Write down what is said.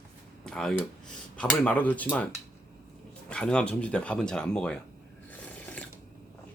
아, 이거 밥을 말아도 좋지만 가능하면 점심 때 밥은 잘 안 먹어요.